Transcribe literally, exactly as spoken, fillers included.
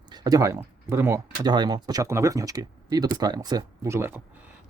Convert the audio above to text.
Одягаємо. Беремо, одягаємо спочатку на верхні гачки і дотискаємо. Все дуже легко.